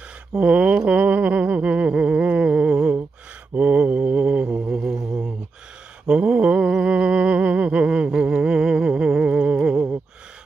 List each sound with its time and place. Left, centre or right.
0.4 s a sound: right
1.9 s humming: centre
3.5 s mantra: right
6.8 s humming: right